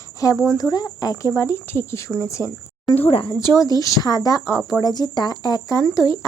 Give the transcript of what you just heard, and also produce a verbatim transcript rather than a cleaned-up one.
হ্যাঁ বন্ধুরা, একেবারেই ঠিকই শুনেছেন। বন্ধুরা, যদি সাদা অপরাজিতা একান্তই।